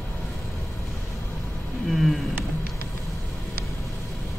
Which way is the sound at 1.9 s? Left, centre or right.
Centre.